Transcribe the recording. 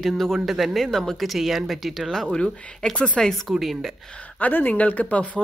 ഇരുന്നു കൊണ്ട് തന്നെ നമുക്ക് ചെയ്യാൻ പറ്റിയിട്ടുള്ള ഒരു എക്സസൈസ് കൂടിയുണ്ട്. അത് നിങ്ങൾക്ക് പെർഫോം